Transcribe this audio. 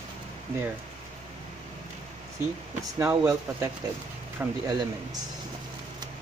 There. See, it's now well protected from the elements.